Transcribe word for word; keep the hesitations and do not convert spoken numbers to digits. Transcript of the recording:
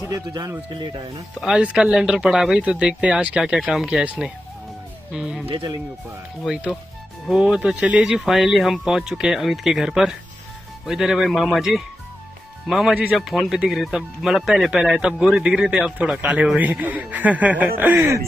तो जानबूझ के लेट आया ना। तो आज इसका लेंटर पड़ा भाई, तो देखते हैं आज क्या क्या काम किया इसने। हाँ ले चलेंगे ऊपर। वही तो हो। तो चलिए जी फाइनली हम पहुंच चुके हैं अमित के घर पर। इधर है भाई मामा जी। मामा जी जब फोन पे दिख रहे तब, मतलब पहले पहले आए तब गोरे दिख रहे थे, अब थोड़ा काले हो गए।